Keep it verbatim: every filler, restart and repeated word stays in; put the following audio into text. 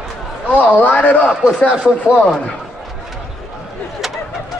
Oh, line it up. Let's have some fun.